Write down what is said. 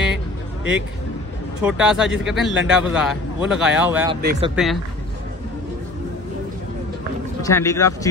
एक छोटा सा जिसे कहते हैं लंडा बाजार वो लगाया हुआ है, आप देख सकते हैं। कुछ हैंडीक्राफ्ट।